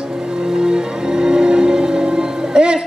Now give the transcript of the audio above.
Ez.